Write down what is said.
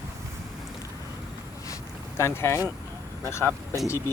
การแข้งนะครับเป็น GB.